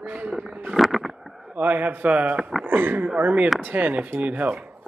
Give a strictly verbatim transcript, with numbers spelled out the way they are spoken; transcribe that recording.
I have uh, army of ten if you need help.